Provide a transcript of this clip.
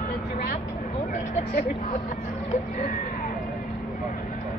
The giraffe can only get their.